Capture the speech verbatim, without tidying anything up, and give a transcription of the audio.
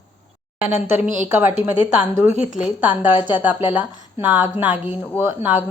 त्यानंतर मी एका वाटीमध्ये तांदूळ घेतले. तांदळाच्या आता आपल्याला नाग, नागिन व नाग.